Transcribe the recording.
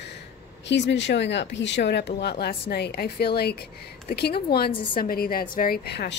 He's been showing up. He showed up a lot last night. I feel like the King of Wands is somebody that's very passionate.